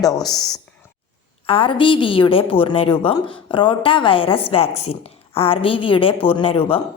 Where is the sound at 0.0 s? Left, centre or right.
Centre.